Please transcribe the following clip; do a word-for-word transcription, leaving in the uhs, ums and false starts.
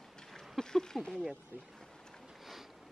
Боятся их.